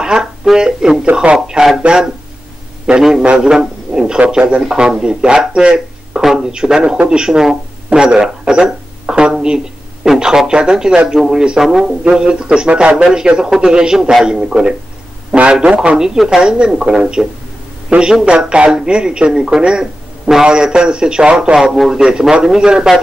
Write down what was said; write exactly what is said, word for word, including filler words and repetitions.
حق انتخاب کردن، یعنی منظورم انتخاب کردن کاندید، حق کاندید شدن خودشونو ندارن. اصلا کاندید انتخاب کردن که در جمهوری اسلامی جزو قسمت اولش که اصلا خود رژیم تعیین می‌کنه، مردم کاندید رو تعیین نمی‌کنن که. رژیم در قلبیری که می‌کنه نهایتا سه چهار تا مورد اعتماد می‌ذاره، بعد.